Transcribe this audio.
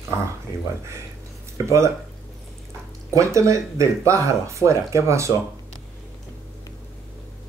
Ah, igual. Paola, cuénteme del pájaro afuera, ¿qué pasó?